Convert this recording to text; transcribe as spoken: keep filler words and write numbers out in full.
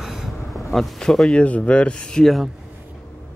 A to jest wersja.